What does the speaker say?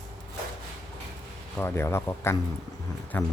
ก็เดี๋ยวเราก็กั้น ทำ